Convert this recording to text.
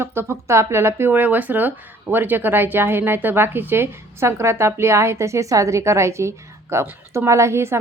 शकतो. फक्त आपल्याला पिवळे वस्त्र वर्ज्य करायचे आहे, नाहीतर बाकीचे संक्रांत आपली आहे तसे साजरी करायची. तुम्हाला ही.